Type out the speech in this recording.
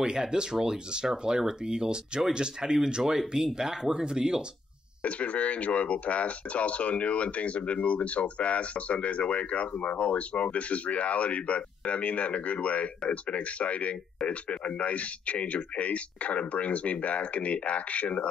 He had this role. He was a star player with the Eagles. Joey, just how do you enjoy being back working for the Eagles? It's been very enjoyable, Pat. It's also new and things have been moving so fast. Some days I wake up and I'm like, holy smoke, this is reality. But I mean that in a good way. It's been exciting. It's been a nice change of pace. It kind of brings me back in the action.